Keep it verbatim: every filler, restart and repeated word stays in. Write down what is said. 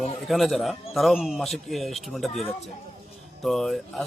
এবং এখানে যারা, তারাও মাসিক ইনস্টলমেন্টটা দিয়ে যাচ্ছে। তো।